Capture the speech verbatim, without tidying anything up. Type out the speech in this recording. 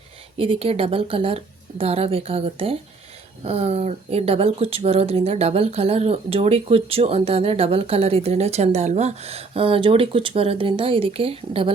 ಇದಕ್ಕೆ double colour ದಾರ ಬೇಕಾಗುತ್ತೆ. ಈ ಡಬಲ್ ಕುಚ್ಚು ಬರೋದ್ರಿಂದ, ಡಬಲ್ ಕಲರ್ ಜೋಡಿ ಕುಚ್ಚು ಅಂತ ಅಂದರೆ ಡಬಲ್ ಕಲರ್ ಇದ್ರೇ ಚೆಂದ ಅಲ್ವಾ? ಜೋಡಿ ಕುಚ್ಚು ಬರೋದ್ರಿಂದ ಇದಕ್ಕೆ ಡಬಲ್.